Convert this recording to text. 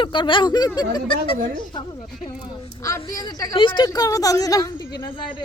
করবে এখন। আর 2000 টাকা স্টক করবো তানজিনা। কেনা যায় রে।